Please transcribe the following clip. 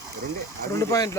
రెండే. 2 పాయింట్లు.